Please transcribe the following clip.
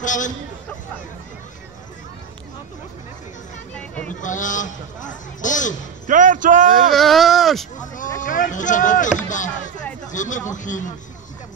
Pripravený? Obidvaja. Boj! Kerčák! Kerčák opäť iba s jednoduchým.